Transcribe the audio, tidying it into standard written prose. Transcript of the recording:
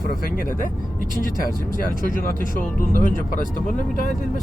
İbuprofen gene de ikinci tercihimiz. Yani çocuğun ateşi olduğunda önce parasetamolle müdahale edilmesi.